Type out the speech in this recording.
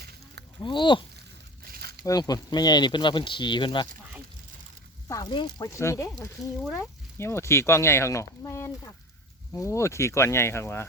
โอ้ เบิ่งพุ่นแม่ใหญ่นี่เพิ่นว่าเพิ่นขี่เพิ่นว่า เปล่าเด้ข่อยขี่เด้ข่อยขี่อยู่เด้ นี่ว่าขี่ก้อนใหญ่ข้างนอก แม่นค่ะ โอ้ขี่ก้อนใหญ่ข้างวะ